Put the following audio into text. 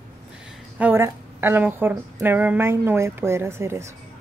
Ahora, a lo mejor, never mind, no voy a poder hacer eso.